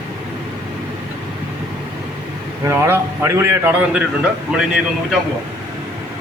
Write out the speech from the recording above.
അങ്ങനെ അട അടിപൊളിയായിട്ട് അട വെന്തിട്ടുണ്ട്. നമ്മളിനി ഇതൊന്ന് ഊറ്റാൻ പോവാം.